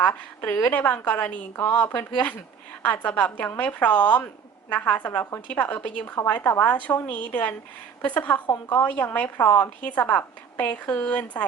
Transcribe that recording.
หรือในบางกรณีก็เพื่อนๆอาจจะแบบยังไม่พร้อมนะคะสำหรับคนที่แบบไปยืมเขาไว้แต่ว่าช่วงนี้เดือนพฤษภาคมก็ยังไม่พร้อมที่จะแบบเปย์คืนจ่าย